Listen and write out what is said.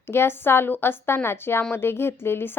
Gas चालू असतानाच यामध्ये घेतलेली.